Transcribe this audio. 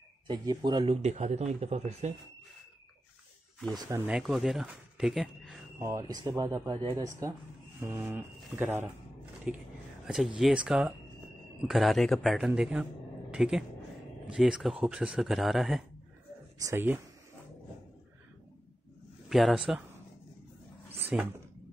अच्छा, ये पूरा लुक दिखा देता हूँ एक दफ़ा फिर से। ये इसका नेक वगैरह, ठीक है। और इसके बाद आपका आ जाएगा इसका गरारा, ठीक है। अच्छा, ये इसका गरारे का पैटर्न देखें आप, ठीक है। ये इसका खूबसूरत सा गरारा है, सही है, प्यारा सा सेम।